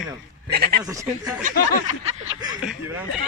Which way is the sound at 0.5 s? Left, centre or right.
Right.